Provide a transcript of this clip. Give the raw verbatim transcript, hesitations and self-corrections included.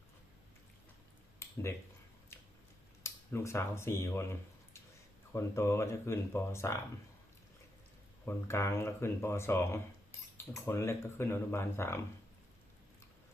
เด็ก ลูกสาวสี่คน คนโตก็จะขึ้นปสาม คนกลางก็ขึ้นปสอง คนเล็กก็ขึ้นอนุบาลสาม